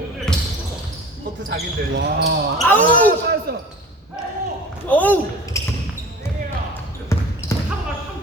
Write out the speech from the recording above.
코트 자기인데. 와. 아우! 빠졌어. 어우!